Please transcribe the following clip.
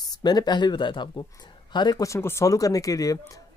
मैंने पहले भी बताया था आपको, हर एक क्वेश्चन को सॉल्व करने के लिए।